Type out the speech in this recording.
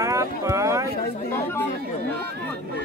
Rapaz.